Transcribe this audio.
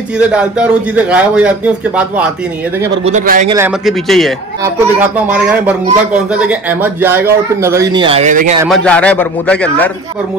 चीजें डालता है और वो चीजें गायब हो जाती हैं, उसके बाद वो आती नहीं है। देखिए बरमूदा ट्रायंगल अहमद के पीछे ही है। आपको दिखाता हूँ हमारे घर में बरमूदा कौन सा। देखिए अहमद जाएगा और फिर नजर ही नहीं आएगा। देखिए अहमद जा रहा है बरमूदा के अंदर। बरमूदा।